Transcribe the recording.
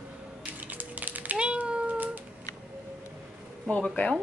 먹어볼까요?